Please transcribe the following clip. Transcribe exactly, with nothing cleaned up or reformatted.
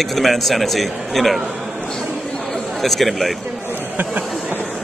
For the man's sanity, you know, let's get him laid.